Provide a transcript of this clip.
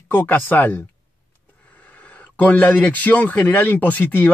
Casal, con la Dirección General Impositiva.